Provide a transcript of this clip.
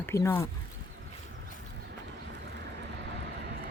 พี่น้อง